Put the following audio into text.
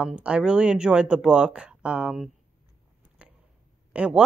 I really enjoyed the book. It